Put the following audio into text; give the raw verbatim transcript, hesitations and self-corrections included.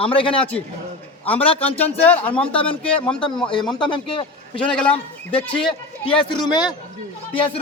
আমরা এখানে আছি। আমরা কাঞ্চন স্যার আর মমতা ম্যামকে মমতা এ, মমতা ম্যামকে পিছনে গেলাম, দেখছি টিআইসি রুমে টিআইসি।